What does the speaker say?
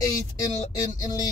8th in League.